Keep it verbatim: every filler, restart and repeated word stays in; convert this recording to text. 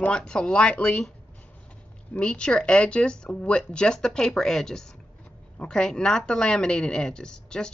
Want to lightly meet your edges with just the paper edges, okay, not the laminated edges, just